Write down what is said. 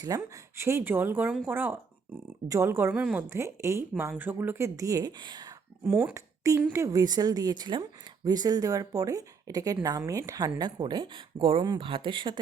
সেই জল গরম করা জল গরমের মধ্যে এই মাংসগুলোকে দিয়ে মোট 3টে হুইসেল দিয়েছিলাম। হুইসেল দেওয়ার পরে এটাকে নামিয়ে ঠান্ডা করে গরম ভাতের সাথে।